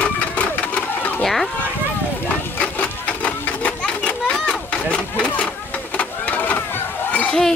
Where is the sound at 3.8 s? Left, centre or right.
Centre.